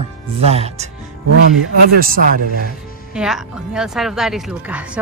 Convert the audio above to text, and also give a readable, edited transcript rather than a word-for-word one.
That. We're on the other side of that. Yeah, on the other side of that is Lucca.